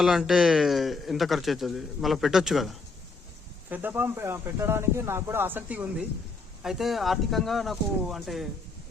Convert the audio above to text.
అంటే ఎంత ఖర్చు అవుతుంది? మళ్ళీ పెట్టొచ్చు కదా. పెద్ద పాము పెట్టడానికి నాకు కూడా ఆసక్తి ఉంది. అయితే ఆర్థికంగా నాకు అంటే.